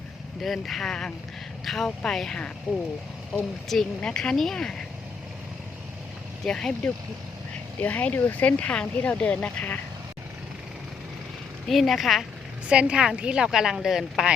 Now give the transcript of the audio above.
เดินทางเข้าไปหาปู่องค์จริงนะคะเนี่ย เดี๋ยวให้ดูเส้นทางที่เราเดินนะคะ นี่นะคะ เส้นทางที่เรากำลังเดินไป